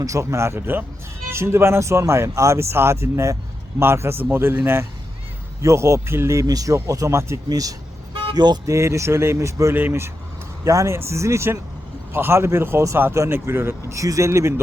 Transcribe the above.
Çok merak ediyorum. Şimdi bana sormayın abi saatin ne, markası, modeline, yok o pilliymiş, yok otomatikmiş, yok değeri şöyleymiş, böyleymiş. Yani sizin için pahalı bir kol saati, örnek veriyorum 250 bin.